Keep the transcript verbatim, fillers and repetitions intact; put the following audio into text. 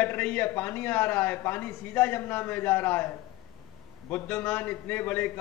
हट रही है, पानी आ रहा है, पानी सीधा यमुना में जा रहा है। बुद्धिमान इतने बड़े।